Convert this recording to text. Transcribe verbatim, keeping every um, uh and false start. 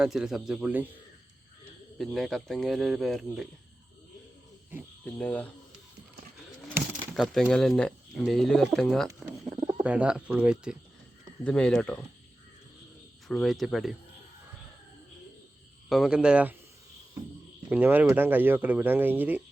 കാണിച്ചില്ലേ സബ്ജപ്പുള്ളി. പിന്നെ കത്തങ്ങയിലൊരു പേരുണ്ട്. പിന്നെ അതാ കത്തങ്ങയിൽ തന്നെ മെയിൽ കത്തങ്ങ, പെട ഫുൾ വൈറ്റ്. ഇത് മെയിലാട്ടോ, ഫുൾ വൈറ്റ് പെടയും. അപ്പോൾ നമുക്ക് എന്താ കുഞ്ഞന്മാരെ വിടാൻ കൈ വെക്കണം. വിടാൻ കഴിയെങ്കിൽ.